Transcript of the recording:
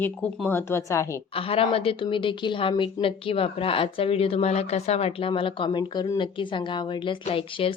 हे खूप महत्त्वाचं आहे. आहारामध्ये तुम्ही देखील हा मीठ नक्की वापरा. आजचा व्हिडिओ तुम्हाला कसा वाटला मला कॉमेंट करून नक्की सांगा. आवडल्यास लाईक, शेअर.